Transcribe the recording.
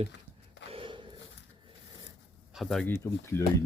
바닥이 좀 들려.